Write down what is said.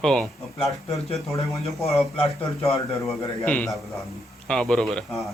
मग प्लास्टरचे थोडे म्हणजे प्लास्टरचे ऑर्डर वगैरे घ्यायला लागलो आम्ही. हां, बरोबर आहे. हा.